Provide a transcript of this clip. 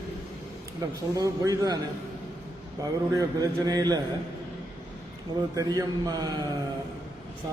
சொல்கிறது பொய் தானே. இப்போ அவருடைய பிரச்சனையில் உங்களுக்கு தெரியும்.